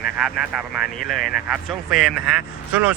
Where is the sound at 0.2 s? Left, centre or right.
Centre.